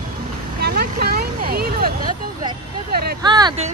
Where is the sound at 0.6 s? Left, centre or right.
Right.